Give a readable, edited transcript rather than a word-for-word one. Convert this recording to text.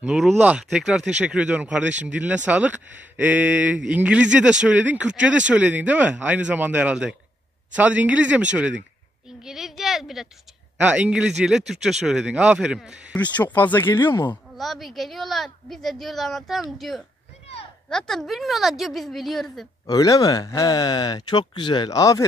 Nurullah, tekrar teşekkür ediyorum kardeşim. Diline sağlık. İngilizce de söyledin, Kürtçe de söyledin değil mi? Aynı zamanda herhalde. Sadece İngilizce mi söyledin? İngilizce bir de Türkçe. Ha, İngilizce ile Türkçe söyledin. Aferin. Turist çok fazla geliyor mu? Vallahi abi geliyorlar. Biz de diyoruz anlatalım diyor. Zaten bilmiyorlar diyor, biz biliyoruz. Öyle mi? He, çok güzel. Aferin.